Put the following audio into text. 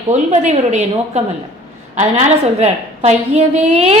கொல்வது இவருடைய நோக்கம் அல்ல. அதனால சொல்றார், பையவே.